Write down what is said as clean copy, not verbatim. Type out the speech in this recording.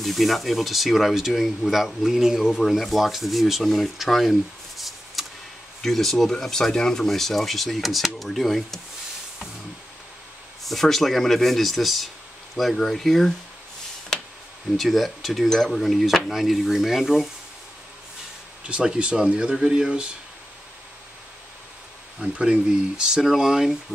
To be not able to see what I was doing without leaning over, and that blocks the view. So I'm going to try and do this a little bit upside down for myself just so you can see what we're doing. The first leg I'm going to bend is this leg right here. And to do that, we're going to use our 90-degree mandrel, just like you saw in the other videos. I'm putting the center line